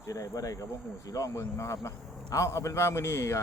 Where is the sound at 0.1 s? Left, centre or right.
Left.